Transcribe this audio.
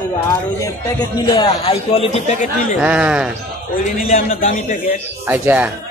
আর ওই যে প্যাকেট নিলে, high quality packet নিলে, হ্যাঁ, ওইটা নিলে আপনার দামি প্যাকেট। আচ্ছা।